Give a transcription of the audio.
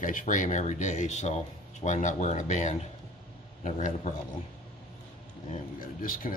I spray them every day, so that's why I'm not wearing a band. Never had a problem. And we got to disconnect.